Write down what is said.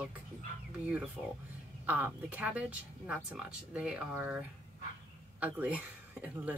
Look beautiful. The cabbage, not so much. They are ugly and little.